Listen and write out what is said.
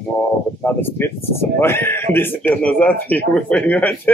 Но вот надо встретиться со мной 10 лет назад, и вы поймете.